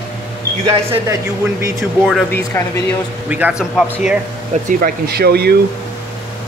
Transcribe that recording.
You guys said that you wouldn't be too bored of these kind of videos. We got some pups here. Let's see if I can show you.